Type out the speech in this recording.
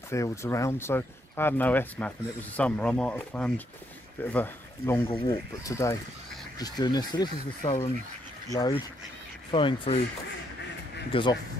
Fields around. So if I had an OS map and it was the summer, I might have planned a bit of a longer walk, but today just doing this. So this is the Soham road flowing through, goes off.